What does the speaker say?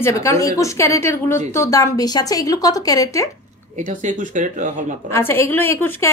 যাবে, কারণ 21 ক্যারেটের গুলো তো দাম বেশি। আচ্ছা, এগুলো কত ক্যারেটের? এটা হচ্ছে 21 ক্যারেট হলমার্ক করা। আচ্ছা, এগুলো 21।